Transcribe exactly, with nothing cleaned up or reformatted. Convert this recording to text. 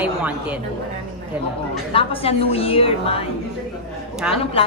I wanted. Ganun. Tapos na New Year, May. Ha? Anong plano?